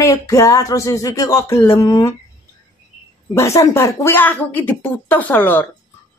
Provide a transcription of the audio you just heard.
Ya gak, terus iki kok gelem. Bahasan bar kuwi aku ki diputus, Lur.